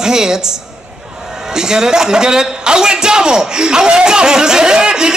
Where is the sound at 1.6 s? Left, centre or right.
Centre.